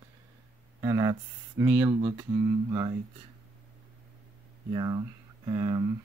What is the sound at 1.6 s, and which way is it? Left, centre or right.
Speech, centre.